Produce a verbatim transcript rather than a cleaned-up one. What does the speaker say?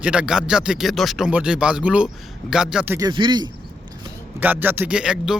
যেটা গাজ্জা থেকে দশ নম্বর যে বাসগুলো গাজ্জা থেকে ফ্রি, গাজ্জা থেকে একদম।